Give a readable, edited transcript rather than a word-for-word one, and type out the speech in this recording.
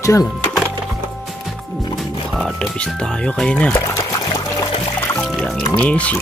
Jalan. Ada bis Tayo kayaknya. Yang ini si